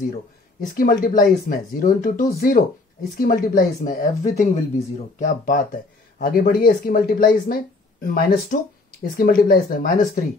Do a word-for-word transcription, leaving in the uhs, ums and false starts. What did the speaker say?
Zero, इसकी multiply इसमें zero into two zero, इसकी मल्टीप्लाई इसमें everything will be zero. क्या बात है। आगे बढ़िए, इसकी मल्टीप्लाई इसमें माइनस टू, इसकी मल्टीप्लाई इसमें माइनस थ्री।